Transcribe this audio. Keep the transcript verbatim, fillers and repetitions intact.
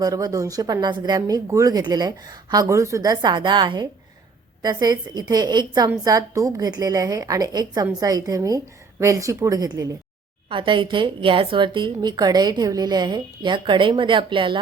बरोबर दोनशे पन्नास ग्रॅम मी गूळ घेतलेला आहे. हा गूळसुद्धा साधा आहे. तसेच इथे एक चमचा तूप घेतलेले आहे आणि एक चमचा इथे मी वेलची पूड घेतलेली आहे. आता इथे गॅसवरती मी कढई ठेवलेली आहे. या कढईमध्ये आपल्याला.